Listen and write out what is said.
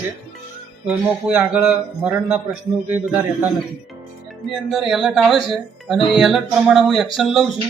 તો એમાં કોઈ આગળ મરણના પ્રશ્નો કે એ બધા રહેતા નથી. એપની અંદર એલર્ટ આવે છે અને એ એલર્ટ પ્રમાણે હું એક્શન લઉં છું.